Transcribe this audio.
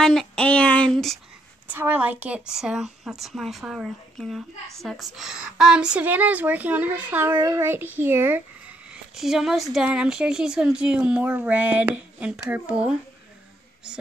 And that's how I like it, so that's my flower, you know, sucks. Savannah is working on her flower right here. She's almost done. I'm sure she's going to do more red and purple.